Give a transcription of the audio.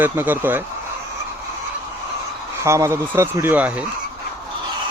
प्रयत्न करतोय. हा माझा दुसराच व्हिडिओ आहे.